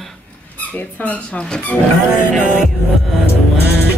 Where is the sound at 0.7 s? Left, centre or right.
Left.